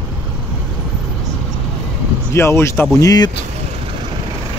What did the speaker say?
O dia hoje tá bonito.